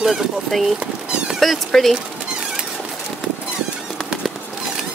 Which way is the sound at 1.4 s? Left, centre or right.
Centre.